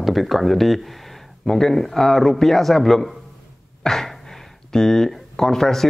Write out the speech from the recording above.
Bitcoin. Jadi mungkin rupiah saya belum dikonversi.